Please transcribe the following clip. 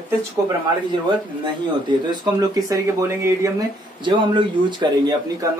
प्रत्यक्ष को प्रमाण की जरूरत नहीं होती है। तो इसको हम लोग किस तरीके बोलेंगे ईडियम में, जब हम लोग यूज करेंगे अपनी।